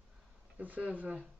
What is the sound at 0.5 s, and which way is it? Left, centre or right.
Speech, right.